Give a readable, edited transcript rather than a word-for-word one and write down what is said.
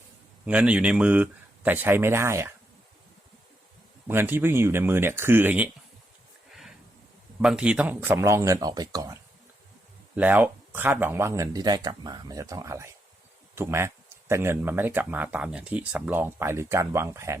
เงินอยู่ในมือแต่ใช้ไม่ได้อะ เงินที่เพิ่งอยู่ในมือเนี่ยคืออย่างนี้ บางทีต้องสำรองเงินออกไปก่อน แล้วคาดหวังว่าเงินที่ได้กลับมามันจะต้องอะไร ถูกไหมแต่เงินมันไม่ได้กลับมาตามอย่างที่สำรองไปหรือการวางแผน